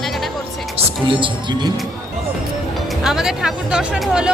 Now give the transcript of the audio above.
কেনাকাটা করছে। স্কুলের ছাত্রীদের। আমাদের ঠাকুর দর্শন হলো।